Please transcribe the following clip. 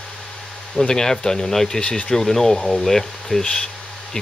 One thing I have done, you'll notice, is drilled an oil hole there, because you